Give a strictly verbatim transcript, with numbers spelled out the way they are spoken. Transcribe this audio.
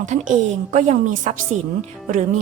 ท่านเองก็ยังมีทรัพย์สินหรือมี